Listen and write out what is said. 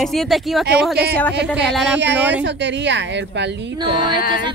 Decirte que ibas que vos deseabas que te regalaran flores. Eso quería, el palito. No, es que